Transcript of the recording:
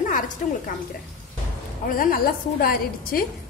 நான் அரைச்சிட்டு உங்களுக்கு காமிக்கிறேன். அவ்வளோதான், நல்லா சூடாறிடுச்சு.